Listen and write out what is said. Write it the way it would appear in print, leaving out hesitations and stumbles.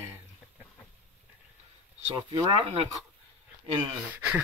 So if you're out in the